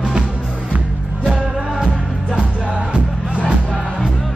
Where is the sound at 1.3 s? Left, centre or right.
Centre.